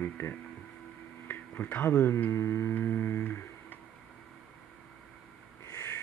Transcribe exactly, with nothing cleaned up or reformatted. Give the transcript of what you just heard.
いて。これ多分、